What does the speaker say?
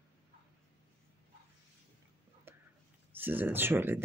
Size şöyle.